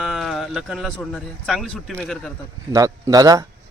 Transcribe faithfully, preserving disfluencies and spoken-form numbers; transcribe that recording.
लखनला सोडणार आहे. चांगली सुट्टी मेकर करतात. दा दादा.